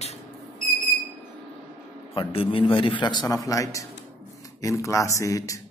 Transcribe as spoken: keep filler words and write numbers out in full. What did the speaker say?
What do you mean by refraction of light? In class eight.